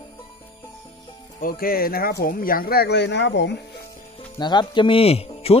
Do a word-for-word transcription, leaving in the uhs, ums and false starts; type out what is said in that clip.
โอเคนะครับผมอย่างแรกเลยนะครับผม นะครับจะมีชุด